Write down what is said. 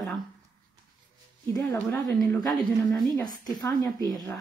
Idea lavorare nel locale di una mia amica Stefania Perra.